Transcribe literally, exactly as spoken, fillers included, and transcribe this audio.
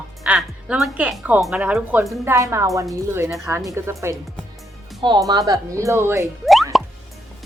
อ่ะเรามาแกะของกันนะคะทุกคนเพิ่งได้มาวันนี้เลยนะคะ นี่ก็จะเป็น ห่อมาแบบนี้เลย